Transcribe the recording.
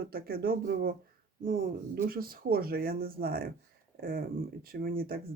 Таке добриво, ну, дуже схоже, я не знаю, чи мені так.